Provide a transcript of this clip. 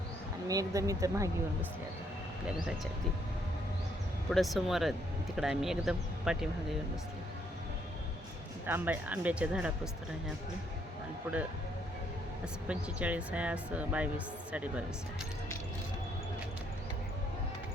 आणि मी एकदम इथं मागे येऊन बसले आता आपल्या घराच्या ती पुढं समोर तिकडं आम्ही एकदम पाठीमागे येऊन बसले. आता आंब्याच्या झाडापुस्तर आहे आपलं आणि पुढं असं 45 आहे, असं 22, 22.5 आहे.